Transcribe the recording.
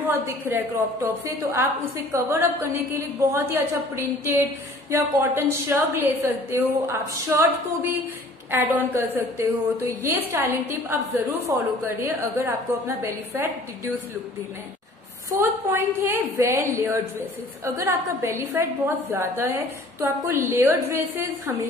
बहुत दिख रहा है क्रॉप टॉप से, तो आप उसे कवर अप करने के लिए बहुत ही अच्छा प्रिंटेड या कॉटन श्रग ले सकते हो। आप शर्ट को भी एड ऑन कर सकते हो। तो ये स्टाइलिंग टिप आप जरूर फॉलो करिए अगर आपको अपना belly fat reduce look देना है। फोर्थ पॉइंट है where layer dresses. अगर आपका बेली फैट बहुत ज्यादा है तो आपको लेयर ड्रेसेस हमेशा